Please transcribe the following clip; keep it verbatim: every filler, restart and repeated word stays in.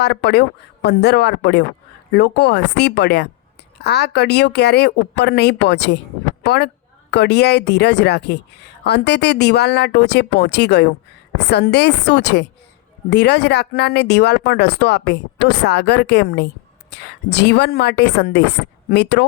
વાર પડ્યો, પંદર વાર પડ્યો. લોકો હસી પડ્યા. આ કડિયો ક્યારેય ઉપર નહીં પહોંચે. પણ કડિયાએ ધીરજ રાખી. અંતે તે દિવાલના ટોચે પહોંચી ગયો. સંદેશ શું છે? ધીરજ રાખનારને દિવાલ પણ રસ્તો આપે તો સાગર કેમ નહીં? જીવન માટે સંદેશ. મિત્રો.